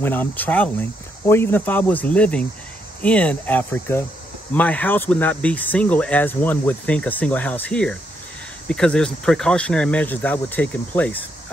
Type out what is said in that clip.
When I'm traveling, or even if I was living in Africa, my house would not be single as one would think a single house here, because there's precautionary measures that would take in place.